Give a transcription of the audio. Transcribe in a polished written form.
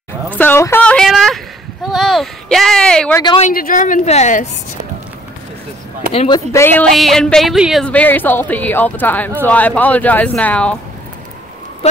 So, hello Hannah! Hello! Yay! We're going to Germanfest! And with Bailey, and Bailey is very salty all the time, so I apologize now.